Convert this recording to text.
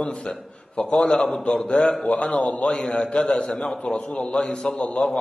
أنثى. فقال أبو الدرداء: وأنا والله هكذا سمعت رسول الله صلى الله.